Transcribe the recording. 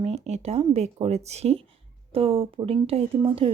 আমি এটা বেক করেছি। তো পুডিংটা ইতিমধ্যে।